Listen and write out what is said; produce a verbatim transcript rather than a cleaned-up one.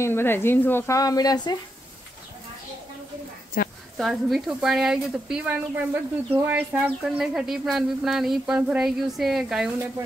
બધા ઝીંઝવો ખાવા મળ્યા છે. તો આજ મીઠું પાણી આવી ગયું તો પીવાનું પણ બધું ધોવાય, સાફ કરી નાખ્યા, ટીપણા બીપણા એ પણ ભરાઈ ગયું છે. ગાયોને પણ.